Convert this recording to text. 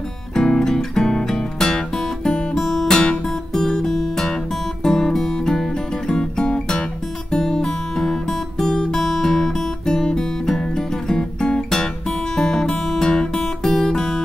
(no speech)